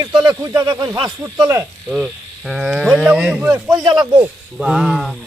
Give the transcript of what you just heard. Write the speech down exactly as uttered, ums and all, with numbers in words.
তলে খুঁজা দেখেন পাঁচ ফুট তলে ধরলে উনি কলজা লাগবো। বা।